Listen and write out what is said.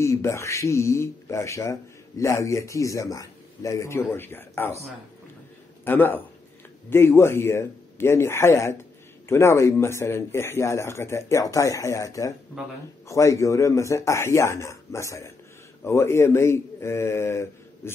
بەخشی باشە لاویەتی زەمان، لاویەتی ڕۆژگار. ئاوە ئەمە ئەوە دەی وهي يعني حياة تناڵی مثلا إحياء الحقيقة إعطاء حياته. خواي گەورە مثلا أحيانا مثلا ئەوە ئێمەی.